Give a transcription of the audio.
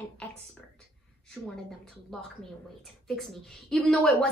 An expert. She wanted them to lock me away, to fix me, even though it wasn't.